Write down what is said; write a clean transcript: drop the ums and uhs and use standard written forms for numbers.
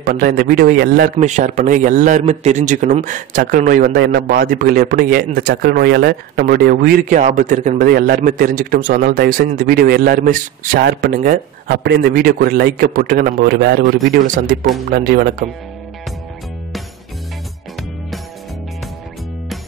பண்ணுறேன். இந்த வீடியோவை எல்லாருக்குமே ஷேர் பண்ணுங்கள். எல்லாருமே தெரிஞ்சுக்கணும் சர்க்கரை நோய் வந்தால் என்ன பாதிப்புகள் ஏற்படும், ஏன் இந்த சர்க்கரை நோயால் நம்மளுடைய உயிருக்கே ஆபத்து இருக்கு என்பதை எல்லாருமே தெரிஞ்சுக்கிட்டோம். ஸோ அதனால் தயவு செஞ்சு இந்த வீடியோவை எல்லாருமே ஷேர் பண்ணுங்கள். அப்படியே இந்த வீடியோக்கு ஒரு லைக்கை போட்டுங்க. நம்ம வேறு ஒரு வீடியோவில் சந்திப்போம். நன்றி, வணக்கம்.